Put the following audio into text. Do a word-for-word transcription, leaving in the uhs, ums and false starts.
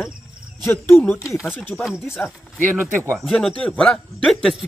J'ai tout noté parce que tu ne peux pas me dire ça. Tu as noté quoi? J'ai noté, voilà, deux testicules.